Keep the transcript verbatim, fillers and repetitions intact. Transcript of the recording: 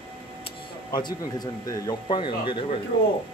아직은 괜찮은데 역방에 연결을 해봐야 될 것 같아요.